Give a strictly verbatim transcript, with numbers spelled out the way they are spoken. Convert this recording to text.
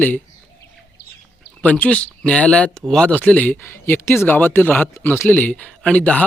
पंचवीस न्यायालयात वाद असलेले, एकतीस गावातील राहत नसलेले आणि दहा.